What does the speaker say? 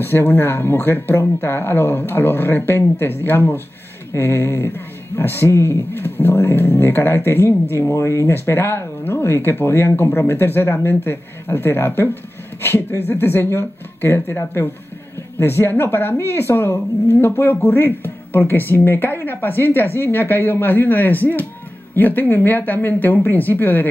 O sea, una mujer pronta a los repentes, digamos, así, ¿no? De carácter íntimo e inesperado, ¿no? Y que podían comprometer seriamente al terapeuta. Y entonces este señor, que era el terapeuta, decía: no, para mí eso no puede ocurrir, porque si me cae una paciente así, me ha caído más de una, decía, yo tengo inmediatamente un principio de